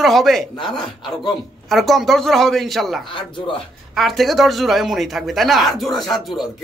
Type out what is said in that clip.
হবে? না না, আরো কম। আর কম, 10 জোড়া হবে ইনশাল্লাহ। 8 জোড়া। 8 থেকে 10 জোড়া এমনই থাকবে, তাই না? 8 জোড়া, 7 জোড়া।